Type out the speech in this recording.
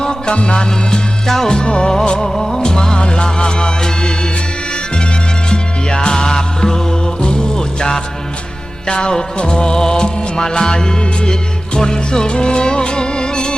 กำนันเจ้าของมาลาย อยากรู้จัก เจ้าของมาลัย คนสวย